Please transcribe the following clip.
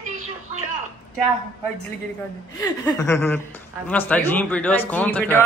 Tchau. Tchau. Ai, desliguei ele, cadê? Nossa, tadinho, perdeu as contas, cara.